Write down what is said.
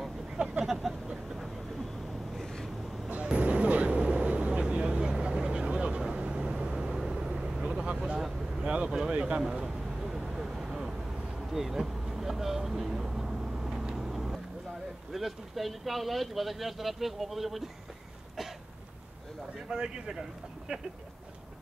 Εγώ το είχα ακούσει. Έλα εδώ, κολοβέ η κάμερα εδώ. Τι έγινε; Δεν λες που έχει τα υλικά όλα έτοιμα, δεν χρειάζεται να τρέχουμε από εδώ και από εκεί. Τι μαλακίες έκανε.